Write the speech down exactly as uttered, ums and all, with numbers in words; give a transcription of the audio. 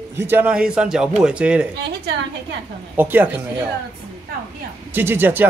彼只那黑三角母的这咧？欸，彼只人彼寄囥的。哦，寄囥的哦。紫道钓。这这只只。